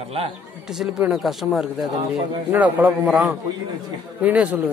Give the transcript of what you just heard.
8 சிலிப்பு எனக்கு கஷ்டமாக இருக்குதா தம்பி? என்னடா குழப்பமரம், நீனே சொல்லு.